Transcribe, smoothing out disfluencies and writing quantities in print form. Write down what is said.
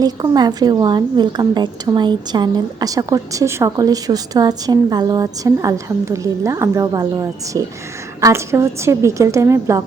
আলাইকুম everyone, welcome back to my channel. আশা করছি সকলে সুস্থ আছেন, ভালো আছেন। আলহামদুলিল্লাহ আমরাও ভালো আছি। আজকে হচ্ছে বিকেল টাইমে ব্লগ।